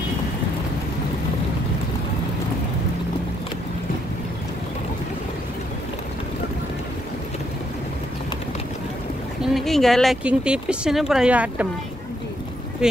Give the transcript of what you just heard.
Ini ki nggawe legging tipis ini ora ya adem.